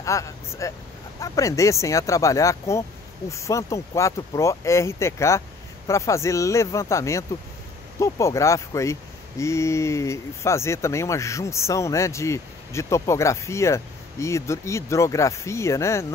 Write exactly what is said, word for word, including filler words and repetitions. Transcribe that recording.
A, aprendessem a trabalhar com o Phantom quatro Pro R T K para fazer levantamento topográfico aí e fazer também uma junção, né, de, de topografia e hidrografia, né?